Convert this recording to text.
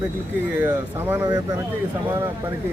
కార్మికులకి సమాన వేతనానికి సమాన పనికి.